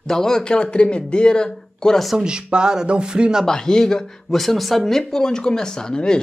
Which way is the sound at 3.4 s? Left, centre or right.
Centre.